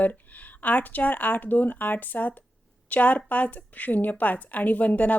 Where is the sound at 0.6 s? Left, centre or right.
Left.